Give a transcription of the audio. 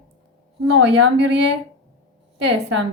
Noyambiriyê, Desemberê.